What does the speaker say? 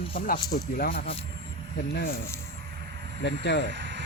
สำหรับฝึกอยู่แล้วนะครับ Trainer Ranger.